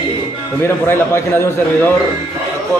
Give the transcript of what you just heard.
Pues miren por ahí la página de un servidor.